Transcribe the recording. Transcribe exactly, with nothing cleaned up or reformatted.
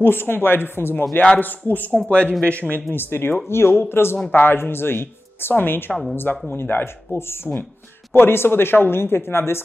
Curso completo de fundos imobiliários, curso completo de investimento no exterior e outras vantagens aí que somente alunos da comunidade possuem. Por isso eu vou deixar o link aqui na descrição.